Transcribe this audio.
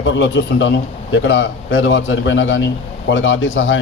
పేపర్లో చూస్తుంటాను, ఎక్కడ పేదవారు చనిపోయినా కానీ వాళ్ళకి ఆర్థిక సహాయం.